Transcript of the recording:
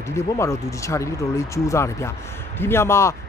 ဒီနေ့ပွဲမှာတော့သူဒီချာလီလေးတော်တော်လေးကြိုးစားတယ်ဗျ။ဒီနေရာမှာ